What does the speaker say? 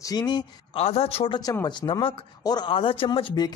चीनी, आधा छोटा चम्मच नमक और आधा चम्मच बेकिंग।